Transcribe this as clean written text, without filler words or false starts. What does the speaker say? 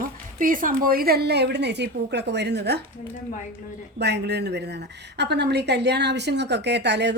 അപ്പോൾ ഈ സംഭവം ഇതെല്ലാം എവിടുന്ന് ചേച്ചി ഈ പൂക്കളൊക്കെ വരുന്നത്? ബാംഗ്ലൂരിൽ നിന്ന് വരുന്നതാണ്. അപ്പം നമ്മൾ ഈ കല്യാണ ആവശ്യങ്ങൾക്കൊക്കെ തലേ